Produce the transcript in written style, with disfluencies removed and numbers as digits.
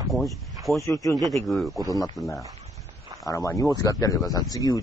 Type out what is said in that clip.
今週中に出てくことになってんだよ。まあ、荷物買ったりとかさ、次。